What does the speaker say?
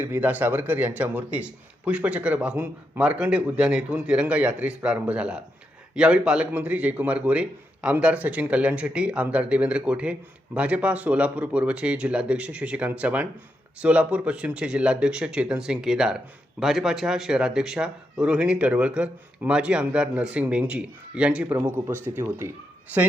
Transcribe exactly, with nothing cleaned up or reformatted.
बिदा सावरकर यांच्या मूर्तीस पुष्पचक्र वाहून मार्कंडे उद्यान येथून तिरंगा यात्रेस प्रारंभ झाला. यावेळी पालकमंत्री जयकुमार गोरे, आमदार सचिन कल्याणशेट्टी, आमदार देवेंद्र कोठे, भाजपा सोलापूर पूर्वचे जिल्हाध्यक्ष शशिकांत चव्हाण, सोलापूर पश्चिमचे जिल्हाध्यक्ष चेतनसिंग केदार, भाजपाच्या शहराध्यक्षा रोहिणी तडवळकर, माजी आमदार नरसिंग मेंगजी यांची प्रमुख उपस्थिती होती.